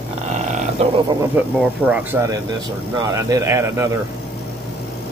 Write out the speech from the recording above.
I don't know if I'm going to put more peroxide in this or not. I did add another.